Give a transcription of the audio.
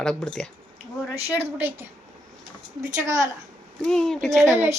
ಬಿಡ್ತೀಯ. ಓ, rush ಹಿಡಿದ್ಬಿಟ್ಟೈತೆ, ಬಿಚ್ಚಕ್ಕಾಗಲ್ಲ. ನೀ.